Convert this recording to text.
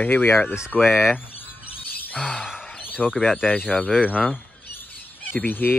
Here we are at the square. Talk about deja vu, huh? To be here.